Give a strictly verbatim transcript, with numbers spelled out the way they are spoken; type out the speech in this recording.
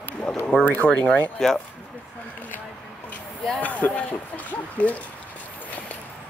We're recording, right? Yeah. Yeah.